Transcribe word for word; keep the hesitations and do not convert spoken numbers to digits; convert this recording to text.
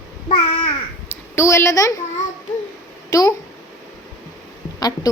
Two ಎಲ್ಲದ? Two. ಆ two.